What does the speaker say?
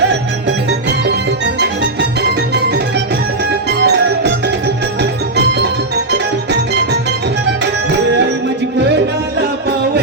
हे आई माझी कोणाला पावे.